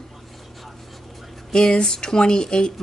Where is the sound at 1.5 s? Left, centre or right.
Left.